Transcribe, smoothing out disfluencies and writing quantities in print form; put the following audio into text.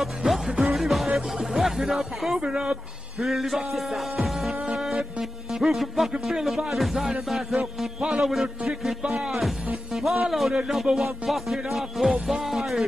Rocking through the vibe, rocking up, moving up, feel the vibe. Who can fucking feel the vibe inside of myself? Follow with a chicken vibe. Follow the number one fucking hardcore vibe.